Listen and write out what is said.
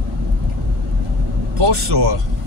Poso.